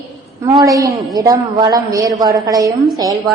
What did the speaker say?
மூளையின் இடம் வலம் வேறுபாடுகளையும் செயல்பாடு.